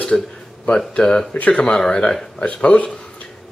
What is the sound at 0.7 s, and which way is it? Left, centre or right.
Mantra, centre.